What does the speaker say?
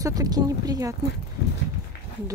Все-таки неприятно.